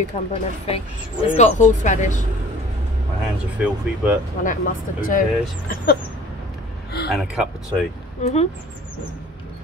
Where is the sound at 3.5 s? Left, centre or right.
Centre.